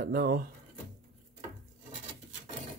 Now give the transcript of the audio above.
Now.